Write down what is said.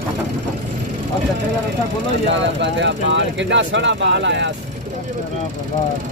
آ کٹے دا رسا کھولو یار۔ بندیا، مال کڈا سوہنا مال آیا۔